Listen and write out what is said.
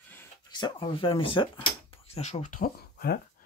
Ça, on va fermer ça pour que ça chauffe trop. Voilà.